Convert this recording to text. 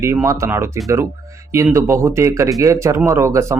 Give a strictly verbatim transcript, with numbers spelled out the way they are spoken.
ಮಾತನಾಡುತ್ತಿದ್ದರು. ಇಂದು ಬಹುತೇಕರಿಗೆ ಚರ್ಮರೋಗ.